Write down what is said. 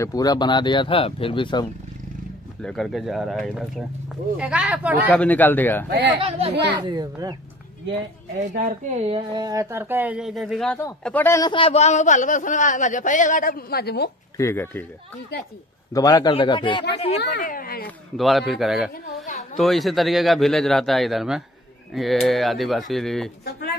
ये पूरा बना दिया था, फिर भी सब लेकर के जा रहा है इधर से। उसका भी निकाल दिया। ये इधर के इधर दिखा तो। ठीक है ठीक है, दोबारा कर देगा, फिर दोबारा फिर करेगा। तो इसी तरीके का विलेज रहता है इधर में, ये आदिवासी।